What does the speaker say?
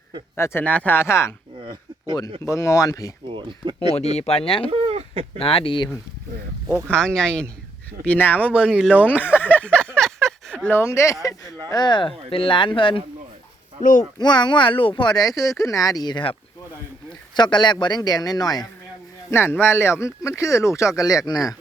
ลักษณะท่าทาง เออ พุ่นเบิ่งงอนพี่ โอ้ย หูดีปานหยัง หนาดีพุ่น เออ อกหางใหญ่นี่ ปีหน้ามาเบิ่งนี่หลง หลงเด้ เออ เป็นหลานเพิ่น ลูกงัวลูกพ่อใดคือหนาดีแท้ครับ ตัวใด ช็อกโกแลตบ่ แดงๆ หน่อยๆ แม่นแม่น นั่นว่าแล้วมันคือลูกช็อกโกแลตนะ